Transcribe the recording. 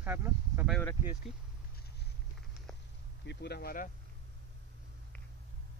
अपना सफाई हो रखी है इसकी। ये पूरा हमारा।